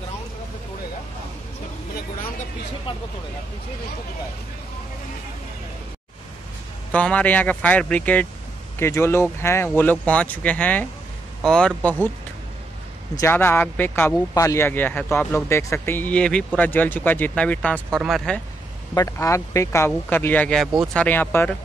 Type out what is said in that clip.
Ground तरफ से तोड़ेगा, मैंने गोडाउन का पीछे पार्ट को तोड़ेगा, पीछे से इसको टूटाएगा। तो हमारे यहाँ का फायर ब्रिगेड के जो लोग हैं वो लोग पहुँच चुके हैं और बहुत ज़्यादा आग पे काबू पा लिया गया है। तो आप लोग देख सकते हैं ये भी पूरा जल चुका है जितना भी ट्रांसफार्मर है, बट आग पे काबू कर लिया गया है। बहुत सारे यहाँ पर।